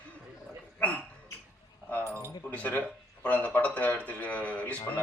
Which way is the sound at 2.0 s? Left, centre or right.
Right.